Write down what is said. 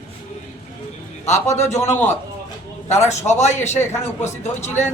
আপাত জনমত, তারা সবাই এসে এখানে উপস্থিত হয়েছিলেন।